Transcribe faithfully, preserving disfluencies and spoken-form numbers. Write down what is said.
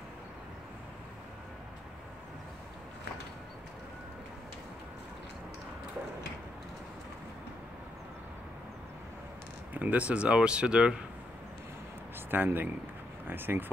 And this is our cedar standing, I think.